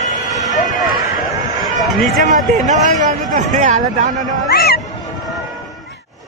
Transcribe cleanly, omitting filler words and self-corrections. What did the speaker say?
नीचे मत देखना भाई, तो हालत डाउन होने वाली।